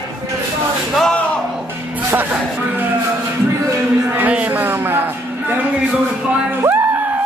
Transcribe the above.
No! Then we're gonna go to finals.